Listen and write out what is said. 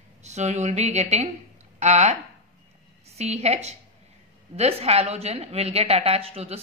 So you will be getting R, CH. This halogen will get attached to this